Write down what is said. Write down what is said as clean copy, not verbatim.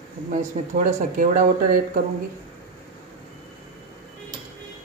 अब मैं इसमें थोड़ा सा केवड़ा वाटर ऐड करूँगी।